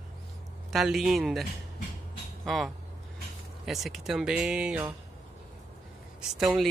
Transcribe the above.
Tá linda. Ó. Essa aqui também, ó. Estão lindas.